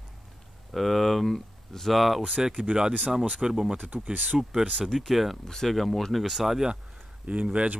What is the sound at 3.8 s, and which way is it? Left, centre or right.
Speech, right.